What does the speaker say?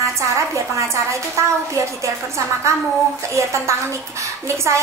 Pengacara, biar pengacara itu tahu, biar ditelepon sama kamu ya tentang nik saya.